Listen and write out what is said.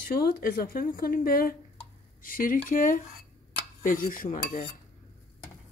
شد اضافه می‌کنیم به شیری که به جوش اومده.